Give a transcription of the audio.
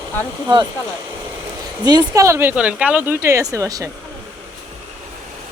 আর হচ্ছে colour. Jeans colour বের করেন, কালো দুইটাই আছে বাসায়।